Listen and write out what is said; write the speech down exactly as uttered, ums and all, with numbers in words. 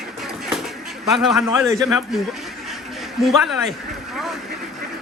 บางสะพานน้อยเลยใช่ไหมครับหมู่ หมู่บ้านอะไร อ๋อ